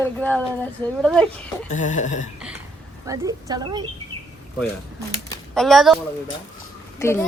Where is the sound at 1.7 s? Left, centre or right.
Left.